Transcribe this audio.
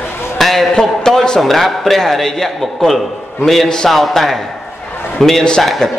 ឯភពតូចសម្រាប់ព្រះអរិយបុគ្គល មានសោតា មានសក